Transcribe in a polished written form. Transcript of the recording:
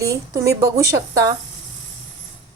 तुम्ही बघू शकता.